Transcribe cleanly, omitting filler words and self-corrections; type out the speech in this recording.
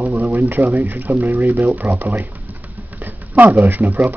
Over the winter I think she's going to be rebuilt properly. My version of properly.